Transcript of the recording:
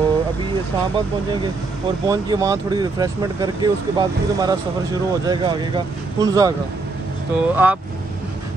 तो अभी इस्लामाबाद पहुँचेंगे और पहुँच के वहाँ थोड़ी रिफ़्रेशमेंट करके उसके बाद फिर हमारा सफ़र शुरू हो जाएगा आगे का हुंजा का। तो आप।